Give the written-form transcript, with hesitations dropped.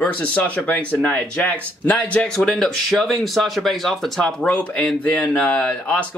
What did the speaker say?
versus Sasha Banks and Nia Jax. Nia Jax would end up shoving Sasha Banks off the top rope, and then Asuka